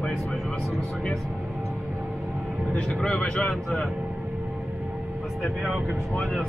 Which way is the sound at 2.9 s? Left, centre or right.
Centre.